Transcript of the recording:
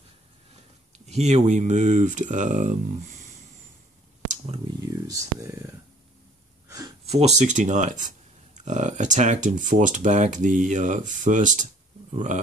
Here we moved, what do we use there? 469th. Attacked and forced back the first